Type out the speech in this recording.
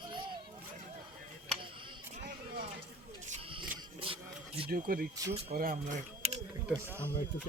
Video করি একটু পরে আমরা একটু।